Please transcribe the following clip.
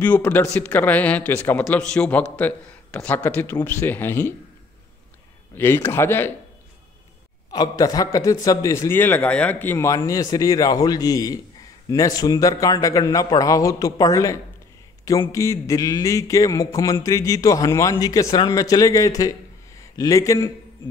भी वो प्रदर्शित कर रहे हैं, तो इसका मतलब शिव भक्त तथाकथित रूप से हैं ही, यही कहा जाए। अब तथाकथित शब्द इसलिए लगाया कि माननीय श्री राहुल जी ने सुंदरकांड अगर न पढ़ा हो तो पढ़ लें, क्योंकि दिल्ली के मुख्यमंत्री जी तो हनुमान जी के शरण में चले गए थे, लेकिन